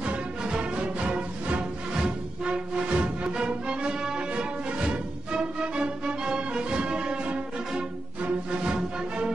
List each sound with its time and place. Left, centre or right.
0.0 s music: right